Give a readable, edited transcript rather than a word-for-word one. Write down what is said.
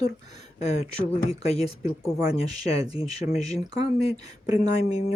Чоловіка є спілкування ще з іншими жінками, принаймні в